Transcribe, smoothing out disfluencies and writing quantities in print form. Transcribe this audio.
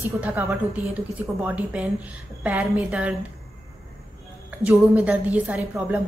किसी को थकावट होती है तो किसी को बॉडी पेन, पैर में दर्द, जोड़ों में दर्द, ये सारे प्रॉब्लम।